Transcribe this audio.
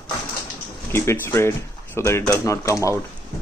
Keep it straight so that it does not come out.